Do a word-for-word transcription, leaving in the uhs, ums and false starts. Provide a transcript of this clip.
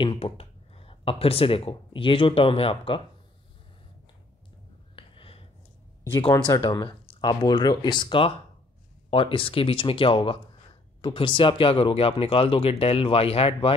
input. अब फिर से देखो, ये जो टर्म है आपका, ये कौन सा टर्म है? आप बोल रहे हो इसका और इसके बीच में क्या होगा, तो फिर से आप क्या करोगे, आप निकाल दोगे del y hat by.